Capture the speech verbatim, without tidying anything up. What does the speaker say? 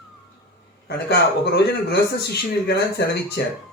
కనుక ఒక రోజున గృహస్థ శిష్యుని ఇలా సెలవిచ్చారు.